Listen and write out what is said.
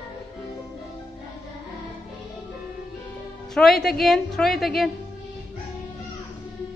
Throw it again, throw it again.